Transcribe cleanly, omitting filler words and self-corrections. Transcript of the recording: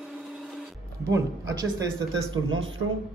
Bun, acesta este testul nostru.